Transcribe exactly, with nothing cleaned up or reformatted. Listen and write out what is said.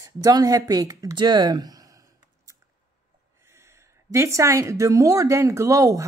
Dan heb ik de... Dit zijn de More Than Glow.